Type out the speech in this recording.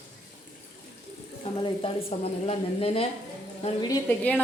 ಆಮೇಲೆ ಹಿತ್ತಾಳಿ ಸಾಮಾನೆಲ್ಲ ನೆನ್ನೆನೇ ನಾನು ವಿಡಿಯೋ ತೆಗಿಯೋಣ.